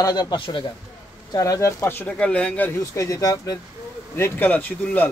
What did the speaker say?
4500 টাকা, 4500 টাকার লেহেঙ্গার হিউজ কাজ, যেটা আপনার রেড কালার, সিঁদুর লাল।